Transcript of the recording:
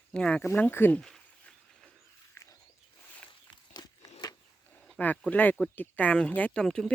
หญ้ากำลังขึ้น ฝากกดไลค์กดติดตามยายต้อมชุม